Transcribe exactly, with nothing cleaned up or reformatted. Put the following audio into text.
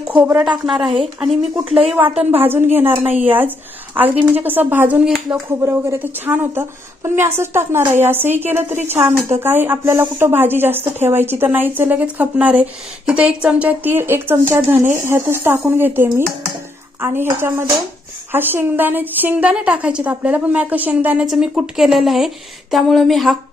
खोबरं टाकणार आहे आणि मी कुठलंही वाटण भाजून घेणार नाही आज. अगदी म्हणजे कसं भाजून घेतलं खोबरं वगैरे तर छान होतं, पण मी असंच टाकणार आहे. असंही केलं तरी छान होतं. काही आपल्याला कुठं भाजी जास्त ठेवायची तर नाहीच, लगेच खपणार आहे. इथे एक चमचा तीळ, एक चमचा धने ह्यातच टाकून घेते मी. आणि ह्याच्यामध्ये हा शेंगदाणे शेंगदाणे टाकायचे आपल्याला, पण माझ्या शेंगदाण्याचं मी कूट केलेलं आहे, त्यामुळे मी हा.